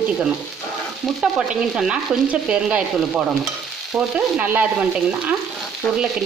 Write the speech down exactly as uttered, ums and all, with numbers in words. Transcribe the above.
ஊற்றிக்கணும். முட்டை போட்டிங்கன்னு சொன்னால் கொஞ்சம் பெருங்காயத்தூள் போடணும். போட்டு நல்லா இது பண்ணிட்டிங்கன்னா உருளைக்கிழங்கு.